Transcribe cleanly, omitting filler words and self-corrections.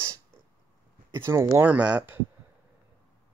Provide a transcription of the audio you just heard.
It's an alarm app.